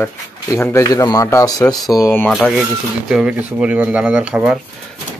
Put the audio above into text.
এখানটায় যেটা মাটা আছে, সো মাটাকে কিছু দিতে হবে, কিছু পরিমাণ দানাদার খাবার।